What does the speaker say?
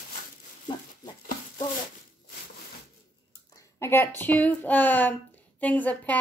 I got two things of